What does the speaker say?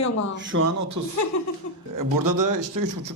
Şu an 30. Burada da işte 3,5.